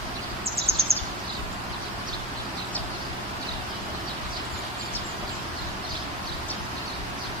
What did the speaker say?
(no speech)